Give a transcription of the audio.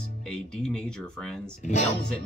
A D major, friends, yells at